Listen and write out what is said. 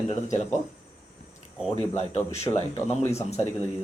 എന്റെ അടുത്ത് ചിലപ്പോൾ ഓഡിയബിളായിട്ടോ വിഷ്വലായിട്ടോ നമ്മൾ ഈ സംസാരിക്കുന്ന രീതിയിൽ.